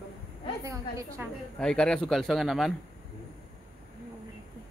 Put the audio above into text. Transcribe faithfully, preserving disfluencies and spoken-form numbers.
No tengo que echar. Ahí carga su calzón en la mano.